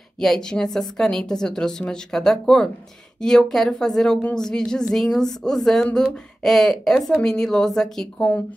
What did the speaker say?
E aí tinha essas canetas, eu trouxe uma de cada cor. E eu quero fazer alguns videozinhos usando essa mini lousa aqui com